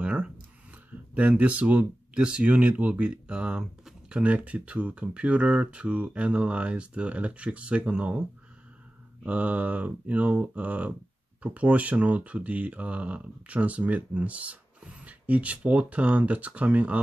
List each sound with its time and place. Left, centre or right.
0.0 s a sound: centre
1.1 s speech: right
9.2 s speech: centre